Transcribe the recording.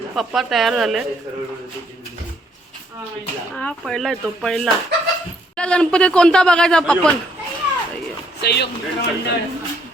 पप्पा तयार झाले. हा पहिला येतो पहिला. गणपती कोणता बघायचा आपण? संयोग.